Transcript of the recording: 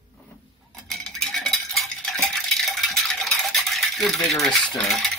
Good vigorous stir.